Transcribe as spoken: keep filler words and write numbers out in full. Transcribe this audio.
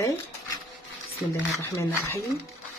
بسم الله الرحمن الرحيم.